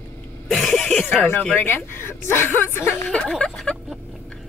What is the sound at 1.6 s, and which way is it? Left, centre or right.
Speech, left.